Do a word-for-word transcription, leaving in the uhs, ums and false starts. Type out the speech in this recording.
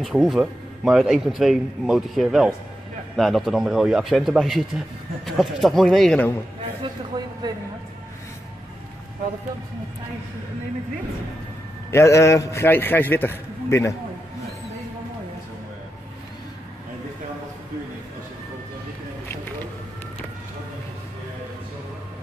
Gehoeven, maar het één punt twee motortje wel. Nou, en dat er dan de rode accenten bij zitten, dat is dat mooi meegenomen. Ja, dat is ook de rode bekleding, hoor. We hadden filmpjes met grijs, nee, met wit. Ja, uh, grij, grijs-wittig binnen. Mooi. Deze wel mooi, ja. Maar het ligt eraan wat voor kleur je neemt. Als je bijvoorbeeld een witte neemt, is het rood. Als je zwart neemt, is het weer zilver.